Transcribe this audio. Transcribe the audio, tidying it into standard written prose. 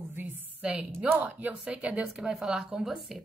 Senhor! E eu sei que é Deus que vai falar com você.